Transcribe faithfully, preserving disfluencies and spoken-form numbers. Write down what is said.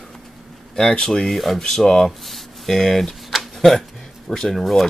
Actually, I saw, and first I didn't realize.